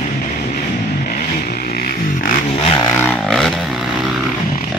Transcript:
(no speech)